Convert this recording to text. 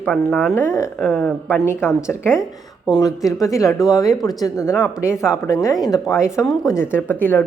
பண்ணலான்னு பண்ணி காமிச்சிருக்கேன். உங்களுக்கு திருப்பதி லட்டுவாகவே பிடிச்சிருந்ததுன்னா அப்படியே சாப்பிடுங்க. இந்த பாயசமும் கொஞ்சம் திருப்பதி லட்டு.